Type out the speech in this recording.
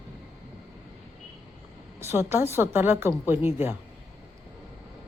स्वतः स्वतःला कंपनी द्या.